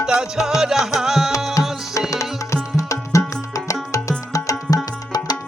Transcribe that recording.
ঝরা হাসি।